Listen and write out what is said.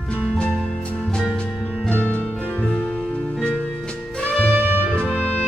(no speech)